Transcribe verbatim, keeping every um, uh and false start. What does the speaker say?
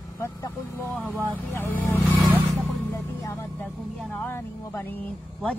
فاتقوا الله وأطيعون واتقوا الذي أمدكم بأنعام وبنين.